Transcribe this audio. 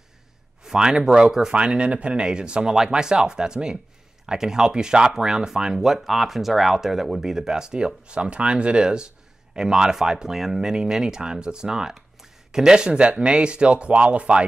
Find a broker, find an independent agent, someone like myself, that's me. I can help you shop around to find what options are out there that would be the best deal. Sometimes it is a modified plan, many, many times it's not. Conditions that may still qualify.